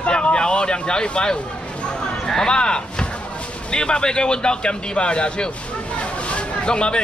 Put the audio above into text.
两条哦，两条150。妈妈，你捌买过阮兜咸猪肉掠手？拢捌买。